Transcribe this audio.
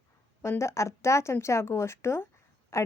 ಒಂದು ಅರ್ಧ ಚಮಚ ಆಗುವಷ್ಟು.